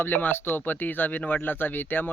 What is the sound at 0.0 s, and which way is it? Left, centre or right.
Speech, left.